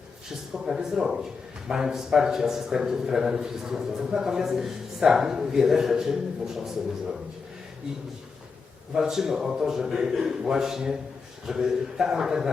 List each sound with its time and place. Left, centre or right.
0.5 s a man's voice: centre
9.0 s a man's voice: centre